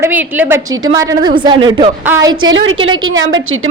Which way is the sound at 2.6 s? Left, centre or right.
Right.